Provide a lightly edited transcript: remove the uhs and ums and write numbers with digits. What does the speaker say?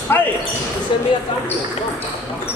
Hey! Bisschen mehr Dampf jetzt, komm.